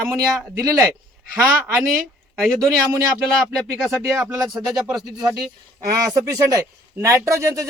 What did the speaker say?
Ammonia दिलेला आहे. हा आणि हे दोन्ही अमोनिया आपल्याला आपल्या पिकासाठी, आपल्याला सध्याच्या परिस्थितीसाठी सफिशियंट आहे. नायट्रोजनचं.